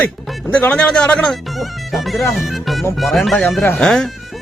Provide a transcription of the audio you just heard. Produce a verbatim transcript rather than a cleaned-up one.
എന്ത് കണഞ്ഞ നടക്കണ? ചന്ദ്ര, ഒന്നും പറയണ്ട ചന്ദ്ര. ഏ?